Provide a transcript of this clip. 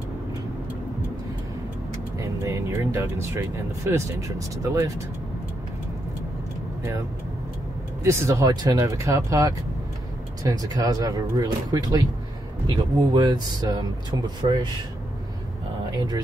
And then you're in Duggan Street and the first entrance to the left. Now, this is a high turnover car park. Turns the cars over really quickly. You got Woolworths, Toowoomba Fresh, Andrews.